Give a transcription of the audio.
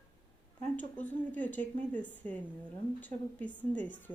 Ben çok uzun video çekmeyi de sevmiyorum. Çabuk bitsin de istiyorum.